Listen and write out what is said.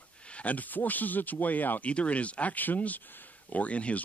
and forces its way out either in his actions or in his